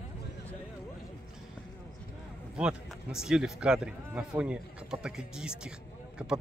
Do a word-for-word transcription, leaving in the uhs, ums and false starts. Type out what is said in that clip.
Вот мы с Юлей в кадре на фоне каппадокийских.